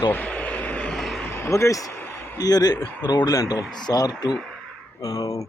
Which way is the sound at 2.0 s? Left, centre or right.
Left.